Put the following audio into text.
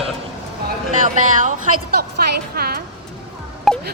แบวแบวใครจะตกไฟคะ